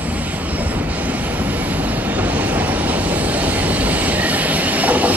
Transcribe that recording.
(no speech)